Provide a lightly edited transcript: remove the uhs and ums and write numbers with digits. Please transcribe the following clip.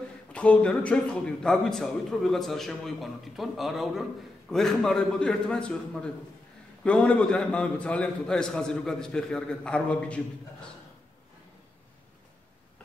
გთხოვდნენ, რომ ჩვენ ვთხოვდით, რომ დაგვიცავით, რომ ვიღაც არ შემოიყვანო თვითონ, არ აურიონ, გვეხმარებოდი, ერთმანეთს ვეხმარებოდი. გვეუბნებოდი, აი მამებო, ძალიან გთხოვთ, აი ეს ხაზი რო გადის ფეხი არ ვაბიჯებდით ამას.